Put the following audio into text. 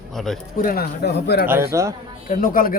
28। পুরানা, এটা হপের 28। আর এটা? এটা লোকাল।